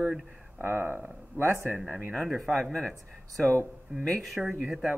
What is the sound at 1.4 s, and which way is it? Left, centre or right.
Speech, right.